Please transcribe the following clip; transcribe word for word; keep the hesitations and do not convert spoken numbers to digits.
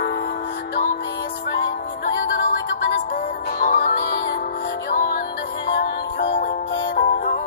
Don't be his friend. You know you're gonna wake up in his bed in the morning. You're under him, you ain't getting over.